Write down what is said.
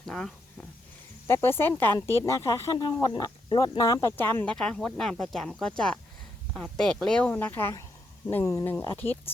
เนาะ แต่เปอร์เซ็นต์การติดนะคะขั้นทั้ง รดน้ำประจำนะคะรดน้ำประจำก็จะ แตกเร็วนะคะ1อาทิตย์